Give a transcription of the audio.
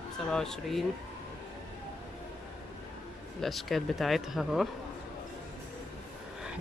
27. الأشكال بتاعتها اهو.